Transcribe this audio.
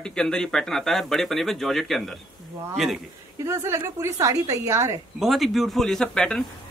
के अंदर ये पैटर्न आता है, बड़े पने पे जॉर्जेट के अंदर। ये देखिए, ये तो ऐसा लग रहा है पूरी साड़ी तैयार है। बहुत ही ब्यूटीफुल ये सब पैटर्न।